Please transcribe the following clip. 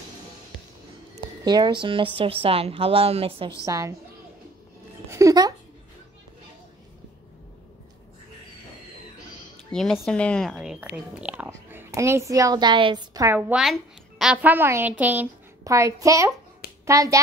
Here's Mr. Sun. Hello, Mr. Sun. You, Mr. Moon, are you creeping me out? And you see all that is part 1. Part 1 entertain. Part 2, come down.